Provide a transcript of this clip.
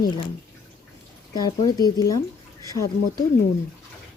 নিলাম। তারপরে দিয়ে দিলাম স্বাদ মতো নুন।